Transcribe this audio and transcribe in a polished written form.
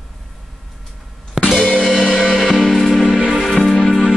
(no speech)